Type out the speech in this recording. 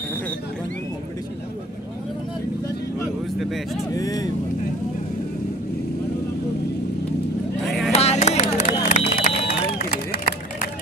Who's the best?